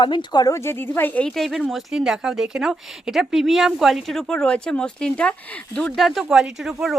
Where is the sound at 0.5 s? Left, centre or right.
Left.